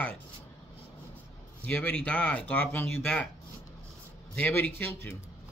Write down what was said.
You already died. God brought you back. They already killed you.